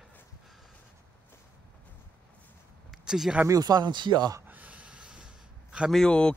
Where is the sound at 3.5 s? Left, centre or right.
Right.